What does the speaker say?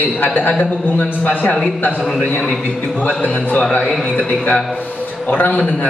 Ada hubungan spasialitas sebenarnya yang dibuat dengan suara ini ketika orang mendengar.